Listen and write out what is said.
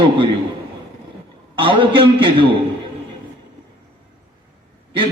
કર્યું. આવું કેમ કીધું? કે